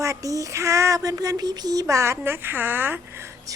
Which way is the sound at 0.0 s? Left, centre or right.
Right.